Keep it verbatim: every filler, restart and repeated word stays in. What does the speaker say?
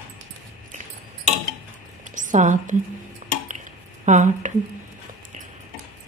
सात, आठ।